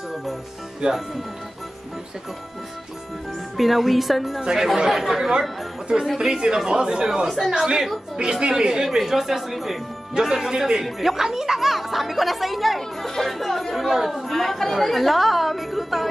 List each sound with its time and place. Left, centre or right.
0.8 s a woman's voice: right
3.5 s speech: centre
4.4 s speech: centre
6.1 s a woman's voice: centre
8.8 s speech: centre